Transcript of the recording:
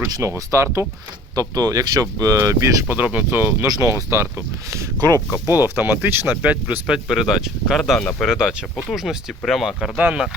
Ручного старту. Тобто, якщо більш подробно, то ножного старту. Коробка полуавтоматична, 5 плюс 5 передач. Карданна передача потужності, пряма карданна.